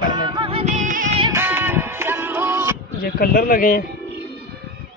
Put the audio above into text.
ये कलर लगे हैं।